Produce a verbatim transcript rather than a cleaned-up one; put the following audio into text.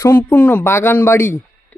সম্পূর্ণ বাগান বাড়ি।